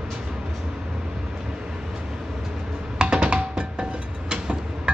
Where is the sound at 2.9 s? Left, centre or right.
Right.